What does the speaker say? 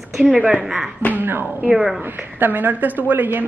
Kindergarten math. No. You're wrong. También ahorita estuvo leyendo.